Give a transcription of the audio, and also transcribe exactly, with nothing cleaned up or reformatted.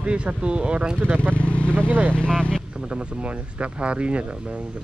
Jadi satu orang itu dapat lima kilo ya? lima kilo. Teman-teman semuanya setiap harinya, coba bayangin.